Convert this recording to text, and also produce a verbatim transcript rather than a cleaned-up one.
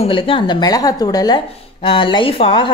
உங்களுக்கு அந்த மிளகாத்தூடலை லைஃப் ஆக.